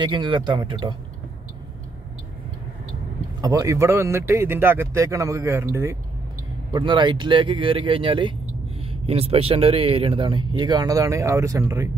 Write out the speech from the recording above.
നിങ്ങൾക്ക് എത്താൻ പറ്റും കേട്ടോ. അപ്പോൾ ഇവിടെ വന്നിട്ട് ഇതിന്റെ അകത്തേക്കാണ് നമുക്ക് കയറേണ്ടത്. ഇവിടുന്ന് റൈറ്റിലേക്ക് കയറി കഴിഞ്ഞാൽ ഇൻസ്പെക്ഷന്റെ ഒരു ഏരിയ ആണ്. ഇതാണ് ഈ കാണുന്നതാണ് ആ ഒരു സെൻറ്റർ.